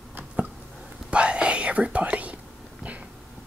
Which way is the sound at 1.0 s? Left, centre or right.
Centre.